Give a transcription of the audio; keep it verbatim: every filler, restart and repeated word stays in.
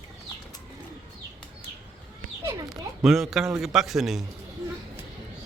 মানে কাঁঠাল কি পাকছে নি?